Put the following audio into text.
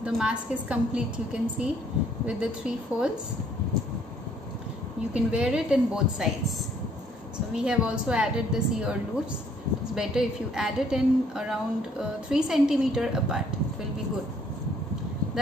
The mask is complete, you can see, with the three folds. You can wear it in both sides. So we have also added this ear loops. It's better if you add it in around 3 centimeter apart. It will be good.